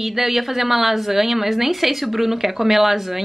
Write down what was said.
Eu ia fazer uma lasanha, mas nem sei se o Bruno quer comer lasanha.